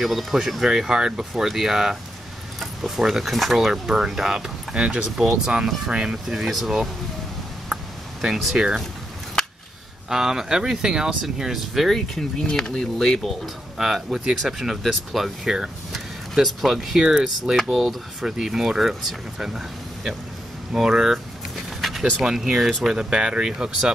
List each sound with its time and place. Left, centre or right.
0.0 s speech: centre
4.7 s speech: right
6.2 s speech: centre
7.7 s a sound: centre
10.0 s speech: centre
12.4 s speech: centre
13.7 s speech: centre
15.4 s speech: centre
22.2 s speech: centre